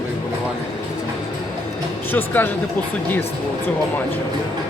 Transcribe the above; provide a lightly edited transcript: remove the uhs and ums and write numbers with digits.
Вболівальників з цим результатом. Що скажете по суддівству цього матчу?